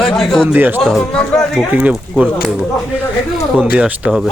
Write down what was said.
Phone দিয়ে আসতে হবে, বুকিংয়ে করতে হবে, ফোন দিয়ে আসতে হবে।